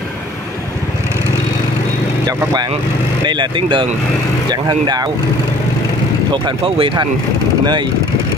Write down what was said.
Chào các bạn, đây là tuyến đường Trần Hưng Đạo thuộc thành phố Vị Thanh, nơi